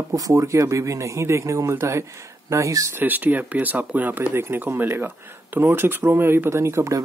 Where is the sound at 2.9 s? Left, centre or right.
Right.